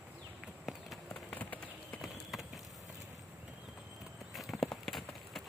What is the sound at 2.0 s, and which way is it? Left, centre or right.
Clip-clop, centre.